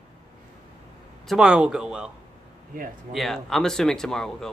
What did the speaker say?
Tomorrow will go well. Yeah, tomorrow will. Yeah, I'm assuming tomorrow will go